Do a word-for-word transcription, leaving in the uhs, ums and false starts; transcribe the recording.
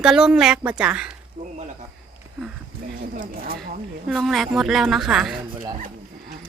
ก็ลงแรกบ่จ้ะ ลงเมื่อแล้วครับ ลงแรกหมดแล้วนะคะ เวลา